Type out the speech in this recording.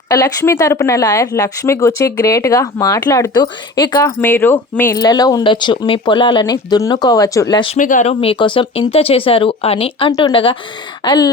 లక్ష్మి తరపున లాయర్ లక్ష్మి గూర్చి గ్రేట్గా మాట్లాడుతూ, ఇక మీరు మీ ఇళ్లలో ఉండొచ్చు, మీ పొలాలని దున్నుకోవచ్చు, లక్ష్మి గారు మీకోసం ఇంత చేశారు అని అంటుండగా.